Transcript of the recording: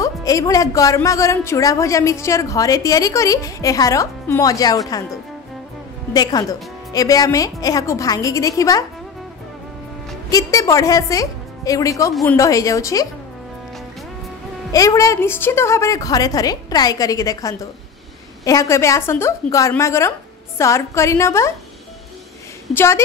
ଏଇଭଳିଆ ଗରମା ଗରମ ଚୁଡ଼ା ଭଜା ମିକ୍ସଚର ଘରେ ତିଆରି କରି ଏହାର ମଜା ଉଠାନ୍ତୁ। ଦେଖନ୍ତୁ, ଏବେ ଆମେ ଏହାକୁ ଭାଙ୍ଗିକି ଦେଖିବା, କେତେ ବଢ଼ିଆ ସେ ଏଗୁଡ଼ିକ ଗୁଣ୍ଡ ହେଇଯାଉଛି। ଏଇଭଳିଆ ନିଶ୍ଚିତ ଭାବରେ ଘରେ ଥରେ ଟ୍ରାଏ କରିକି ଦେଖନ୍ତୁ। ଏହାକୁ ଏବେ ଆସନ୍ତୁ ଗରମା ଗରମ ସର୍ଭ କରିନେବା। ଯଦି।